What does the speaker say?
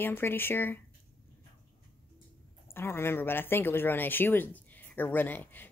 I'm pretty sure. I don't remember, but I think it was Ronay. She was, or Renee.